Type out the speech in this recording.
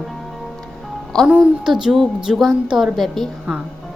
অনন্ত যুগ যুগান্তর ব্যাপী হাঁ।